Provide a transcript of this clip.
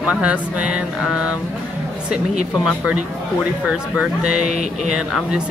My husband sent me here for my 41st birthday, and I'm just